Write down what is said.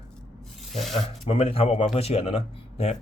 อ่ะมันไม่ได้ทำออกมาเพื่อเฉือนนะนะฮะ